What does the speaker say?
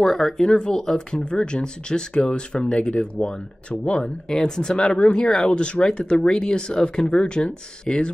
Our interval of convergence just goes from -1 to 1. And since I'm out of room here, I will just write that the radius of convergence is